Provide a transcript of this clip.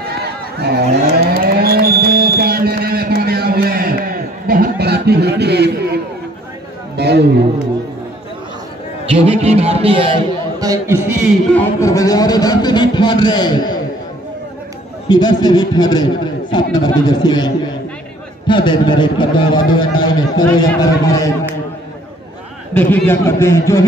और 2 पॉइंट लेने में कामयाब हुए। बहुत बड़ा टीम जो भी टीम हारती है तो इसी ग्राउंड पर बजे। और इधर से भी थर्ड रेड, इधर से भी third red, 7 number की जर्सी में थर्ड रेड में रेड करता हुआ 2 एंड में करो या मरो का रेड। देखिए क्या करते हैं जो भी।